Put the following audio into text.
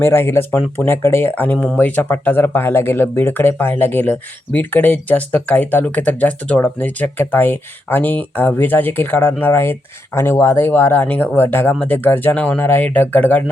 राहीलच, पण पुण्याकडे आणि मुंबईचा पट्टा जर पाहायला गेलं, बीडकडे पाहायला गेलं, बीडकडे जास्त काही तालुके तर जास्त झोडपण्याची शक्यता आहे आणि विजा देखील काढणार आहेत आणि वादळी वारा आणि ढगामध्ये गर्जना होणार आहे, ढग गडगडणार.